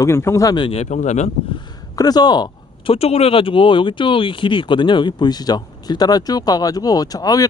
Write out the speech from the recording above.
여기는 평사면이에요, 평사면. 그래서 저쪽으로 해가지고 여기 쭉 이 길이 있거든요. 여기 보이시죠? 길 따라 쭉 가가지고 저 위에.